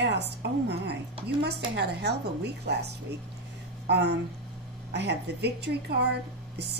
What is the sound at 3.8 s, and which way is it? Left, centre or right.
A woman's voice, right.